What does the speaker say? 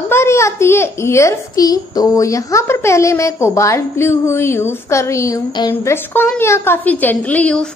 अब बारी आती है ईयर्स की, तो यहाँ पर पहले मैं cobalt blue use कर रही हूँ एंड ब्रश को हम यहाँ काफी जेंटली यूज।